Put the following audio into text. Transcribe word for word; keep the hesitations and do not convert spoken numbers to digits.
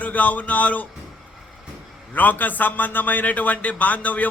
ఉన్నారు. లోక సంబంధమైనటువంటి బాంధవ్యం.